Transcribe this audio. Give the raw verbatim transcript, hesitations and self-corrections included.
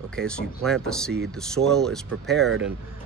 Okay, so you plant the seed, the soil is prepared, and